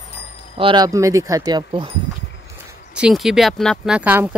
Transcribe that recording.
और अब मैं दिखाती हूँ आपको, चिंकी भी अपना अपना काम कर।